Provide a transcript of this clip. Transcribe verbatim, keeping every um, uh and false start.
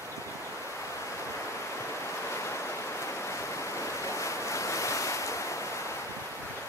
(no speech)